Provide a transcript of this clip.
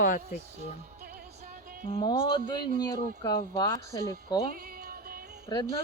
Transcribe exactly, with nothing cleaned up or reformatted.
Котики. Модульні рукава Хелікон.